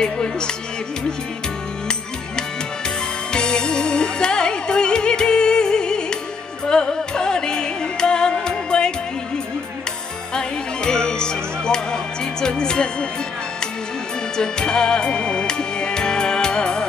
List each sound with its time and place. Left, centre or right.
0.0 s music: left
3.3 s music: left
10.3 s music: centre
14.3 s music: centre